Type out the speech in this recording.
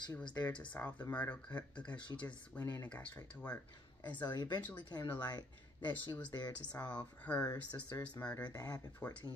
She was there to solve the murder because she just went in and got straight to work. And so it eventually came to light that she was there to solve her sister's murder that happened 14